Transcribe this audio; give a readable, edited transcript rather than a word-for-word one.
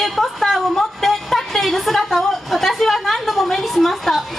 ポスターを持って立っている姿を私は何度も目にしました。